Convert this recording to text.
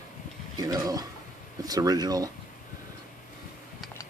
You know, it's original.